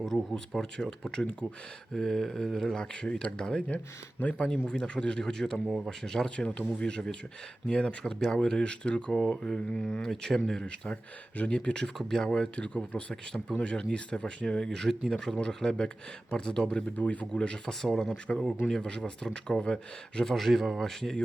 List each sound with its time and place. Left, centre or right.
0.0 s speech: centre
4.2 s speech: left; by 5.5 s centre
5.5 s speech: centre
6.0 s speech: centre
6.3 s speech: left
11.9 s speech: centre
17.0 s speech: left
17.7 s speech: centre
18.7 s speech: centre
20.2 s speech: centre
20.8 s speech: centre